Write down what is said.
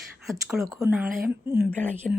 ಹಚ್ಕೊಳಕ್ಕೂ ನಾಳೆ ಬೆಳಗ್ಗೆ.